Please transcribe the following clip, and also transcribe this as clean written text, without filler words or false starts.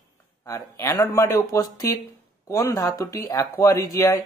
আর anode মাডে উপস্থিত কোন ধাতুটি অ্যাকোয়ারিজিয়ায়